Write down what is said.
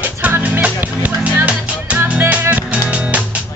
It's hard to miss your voice now that you're not there.